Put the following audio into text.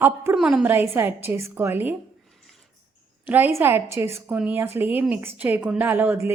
అప్పుడు మనం rice add చేసుకోవాలి. రైస్ యాడ్ చేసుకొని అసలు ఏం మిక్స్ చేయకుండా అలా.